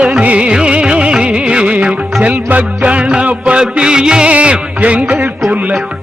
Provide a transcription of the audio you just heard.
செல்வ கணபதியே எங்கள் குல.